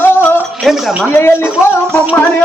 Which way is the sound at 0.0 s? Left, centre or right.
Left.